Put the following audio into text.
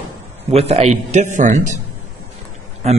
with a different